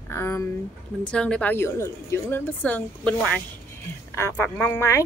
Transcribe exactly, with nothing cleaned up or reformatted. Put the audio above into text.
À, mình sơn để bảo dưỡng dưỡng đến vết sơn bên ngoài. À, phần mông máy.